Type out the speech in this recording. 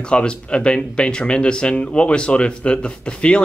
The club has been tremendous, and what we're sort of the feeling.